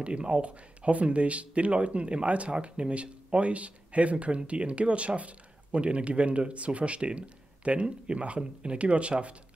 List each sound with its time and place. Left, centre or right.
0.0 s speech: right